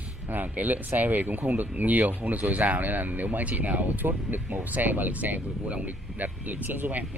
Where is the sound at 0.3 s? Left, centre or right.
Right.